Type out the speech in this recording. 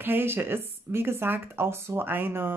Kelche ist, wie gesagt, auch so eine